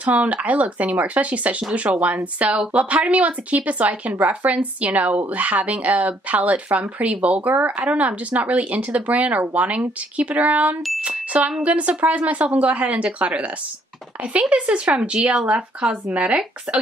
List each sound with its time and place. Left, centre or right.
0.0 s speech: right
7.4 s speech: right
7.8 s speech: right
14.5 s speech: right
14.9 s speech: centre
15.4 s speech: right